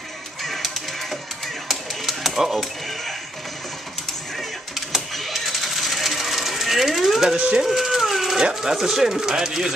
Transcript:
Uh-oh. Is that a shin? Yep, that's a shin. I had to use